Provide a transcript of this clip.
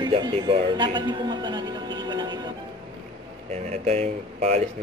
Jackie Barbie. Dapat niyo pong mapanood itong pelikulang ito. Yan, ito yung paalis na.